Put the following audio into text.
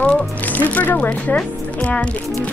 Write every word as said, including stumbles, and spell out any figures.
Super delicious, and you